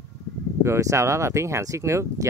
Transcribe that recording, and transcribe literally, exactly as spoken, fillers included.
Rồi sau đó là tiến hành siết nước.